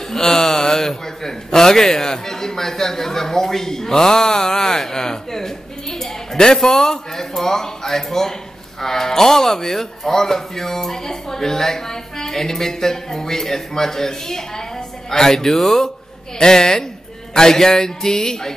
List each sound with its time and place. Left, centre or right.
0.0 s a man's voice: centre
16.3 s speech: left